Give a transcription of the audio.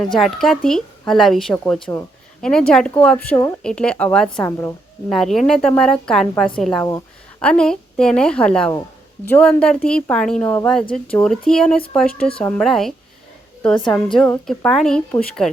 ઝાટકાથી હલાવી શકો છો. એને ઝાટકો આપશો એટલે અવાજ સાંભળો. નારિયેળને તમારા કાન પાસે લાવો અને તેને હલાવો. જો અંદરથી પાણીનો અવાજ જોરથી અને સ્પષ્ટ સંભળાય તો સમજો કે પાણી પુષ્કળ.